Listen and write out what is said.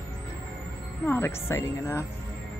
Not exciting enough.